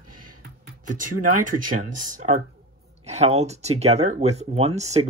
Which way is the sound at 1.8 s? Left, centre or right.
Right.